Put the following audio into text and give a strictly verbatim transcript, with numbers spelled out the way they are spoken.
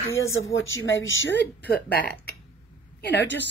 Ideas of what you maybe should put back. You know, just